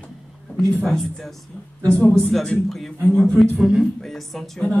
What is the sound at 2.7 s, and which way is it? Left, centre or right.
A man's voice, centre.